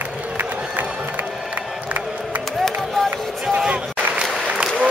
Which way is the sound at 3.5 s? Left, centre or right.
Right.